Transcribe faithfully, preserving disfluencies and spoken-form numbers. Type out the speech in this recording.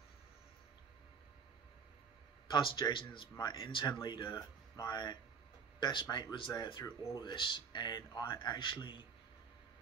Pastor Jason's my intern leader, my best mate was there through all of this, and I actually